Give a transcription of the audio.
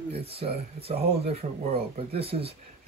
It's a whole different world. But this is